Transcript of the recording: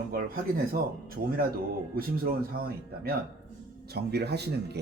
걸 확인해서 조금이라도 의심스러운 상황이 있다면 정비를 하시는 게.